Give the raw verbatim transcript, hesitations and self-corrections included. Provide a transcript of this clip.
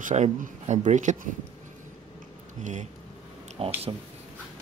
So I, I break it. Yeah, awesome.